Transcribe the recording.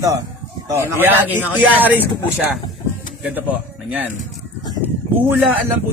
Ito. I-arrange ko po siya. Ganito po. Ganyan. Huhulaan lang po.